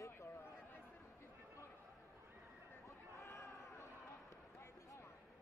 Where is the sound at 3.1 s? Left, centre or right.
Left.